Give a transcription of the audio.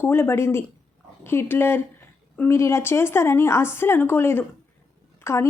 కూలబడింది. Hitler, మీరు ఇలా చేస్తారని అస్సలు అనుకోలేదు. కానీ.